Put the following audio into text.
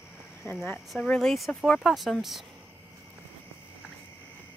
And that's a release of 4 possums.